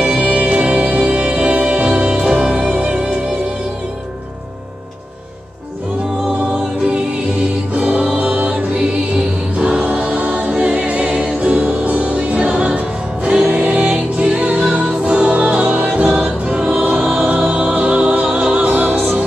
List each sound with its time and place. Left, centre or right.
0.0 s music: centre
6.2 s music: centre
7.7 s music: right
8.4 s music: right
16.2 s choir: centre
17.0 s music: centre
17.5 s music: right
18.7 s music: right